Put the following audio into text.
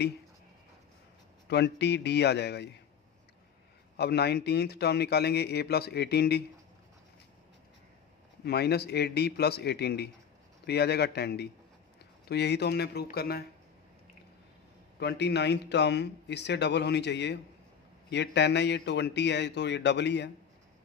20d आ जाएगा ये। अब 19th term निकालेंगे, a plus 18d minus 8d plus 18d, तो ये आ जाएगा 10d। तो यही तो हमने प्रूव करना है। 29th term इससे डबल होनी चाहिए, ये 10 है, ये 20 है, तो ये डबल ही है।